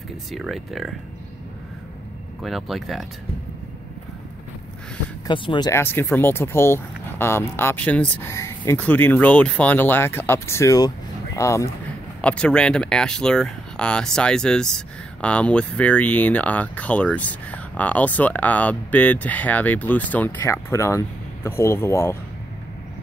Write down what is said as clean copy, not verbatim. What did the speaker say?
You can see it right there, going up like that. Customers asking for multiple options, including road Fond du Lac up to random ashlar sizes with varying colors. Also, bid to have a bluestone cap put on the whole of the wall.